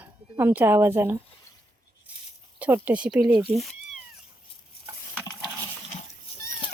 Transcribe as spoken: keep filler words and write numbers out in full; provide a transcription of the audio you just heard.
आमच्या आवाजानं. छोटीशी पिली आहे ती.